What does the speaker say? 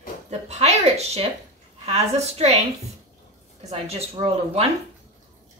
The pirate ship has a strength, because I just rolled a 1.